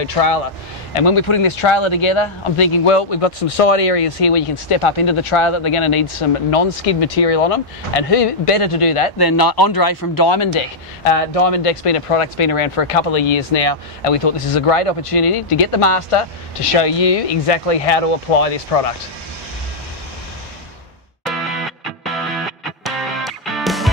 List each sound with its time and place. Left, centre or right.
0.0 s speech: left
0.9 s speech: left
6.5 s speech: left
9.2 s speech: left
11.1 s speech: left
22.8 s music: centre